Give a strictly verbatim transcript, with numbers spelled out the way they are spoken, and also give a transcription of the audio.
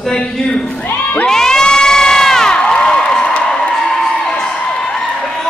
Thank you. Yeah!